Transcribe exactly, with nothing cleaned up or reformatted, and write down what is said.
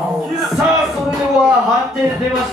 さあ、それでは判定出ました。